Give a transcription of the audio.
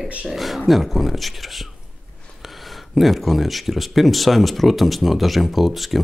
Ne ar ko neatšķiras. Ne ar ko neatšķiras. Pirms Saeimas, protams, no dažiem politiskiem